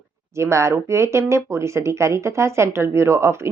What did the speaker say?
જેમાં આરોપીઓએ તેમને પોલીસ અધિકારી તથા central bureau of